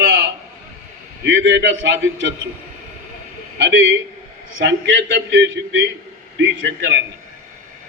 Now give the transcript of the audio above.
ఏదైనా సాధించవచ్చు అని సంకేతం చేసింది డి శంకరన్న.